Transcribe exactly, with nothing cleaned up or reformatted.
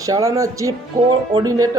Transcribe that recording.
શાળાના chief coordinator.